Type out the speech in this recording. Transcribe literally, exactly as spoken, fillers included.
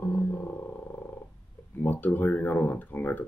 うん。全く俳優になろうなんて考えた